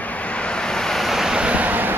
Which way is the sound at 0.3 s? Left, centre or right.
Left.